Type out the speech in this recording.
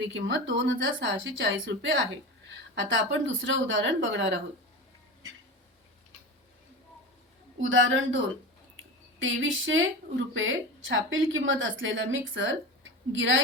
किंमत 2640 रुपये आहे. आता आपण दुसरं उदाहरण बघणार आहोत. उदाहरण 2. 2300 रुपये छापील किंमत असलेला मिक्सर. गिराईक.